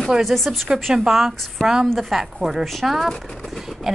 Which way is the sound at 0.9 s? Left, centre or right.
Right.